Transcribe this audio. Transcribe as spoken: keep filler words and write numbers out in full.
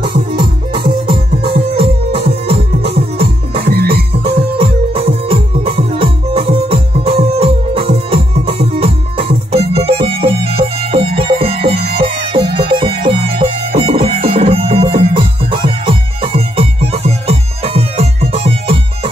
(no speech)